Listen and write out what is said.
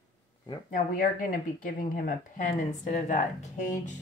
Yep. Now we are going to be giving him a pen instead of that cage.